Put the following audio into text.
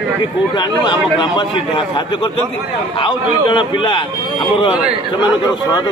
କି କେଉଁଠୁ ଆଣିବୁ, ଆମ ଗ୍ରାମବାସୀ ଯାହା ସାହାଯ୍ୟ କରିଛନ୍ତି। ଆଉ 2 ଜଣ ପିଲା ଆମର ସେମାନଙ୍କର ସହଯୋଗ।